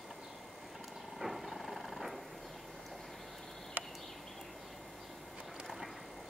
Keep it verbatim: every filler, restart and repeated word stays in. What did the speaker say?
(no speech)